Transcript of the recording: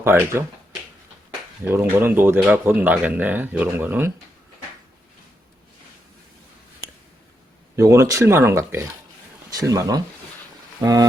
봐야죠. 요런 거는 노대가 곧 나겠네. 요런 거는. 요거는 7만원 갈게요. 7만원.